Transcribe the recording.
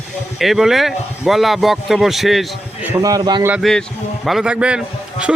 এই বলে বলা বক্তব্য শেষ। সোনার বাংলাদেশ। ভালো থাকবেন।